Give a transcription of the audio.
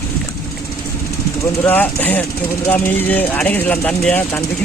তো বন্ধুরা, আমি এই যে হাটে গেছিলাম ধান নিয়ে, ধান বিক্রি।